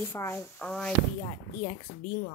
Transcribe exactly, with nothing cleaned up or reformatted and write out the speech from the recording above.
Five R I B I E X B.